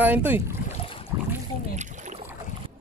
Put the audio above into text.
Kain to eh.